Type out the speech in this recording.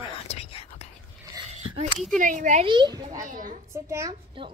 We're not doing it. Okay. All right, Ethan, are you ready? Yeah. Sit down. Don't.